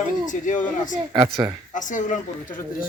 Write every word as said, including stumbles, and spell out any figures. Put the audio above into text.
আমি দিচ্ছি যে ওজন আছে। আচ্ছা। আজকে এগুলো পড়বে চারশো তিরিশ।